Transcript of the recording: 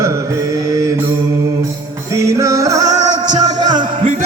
ಧೇನು ದೀನರಕ್ಷಕ.